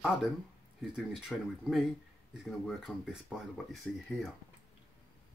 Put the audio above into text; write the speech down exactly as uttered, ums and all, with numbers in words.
Adam, who's doing his training with me, is gonna work on this boiler, what you see here.